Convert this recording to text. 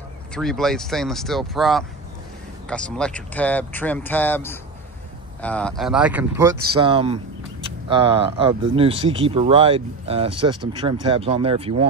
Three blade stainless steel prop. Got some electric tab, trim tabs. And I can put some of the new Seakeeper ride system trim tabs on there if you want.